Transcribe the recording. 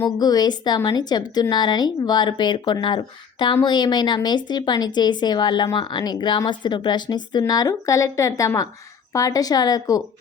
ముగ్గు వేస్తామని చెబుతున్నారని వారు పేర్కొన్నారు. తాము ఏమైనా మేస్త్రి పని చేసే వాళ్ళమా అని గ్రామస్తులు ప్రశ్నిస్తున్నారు. కలెక్టర్ తమ పాఠశాలకు.